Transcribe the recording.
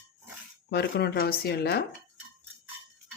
வறுக்கணுன்ற அவசியம் இல்லை.